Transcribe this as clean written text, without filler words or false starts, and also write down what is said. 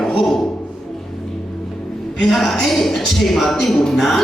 မဟုတ်ဘူး။ဘုရားကအဲ့ဒီအချိန်မှာသင့်ကိုနား